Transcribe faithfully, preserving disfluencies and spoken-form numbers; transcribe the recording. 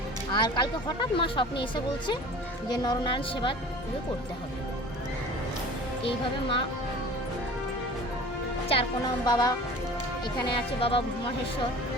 আর কালকে হঠাৎ মা স্বপ্নে এসে বলছে যে নরনারায়ণ সেবা তোকে করতে হবে। এইভাবে মা চার কোনো বাবা এখানে আছে, বাবা মহেশ্বর।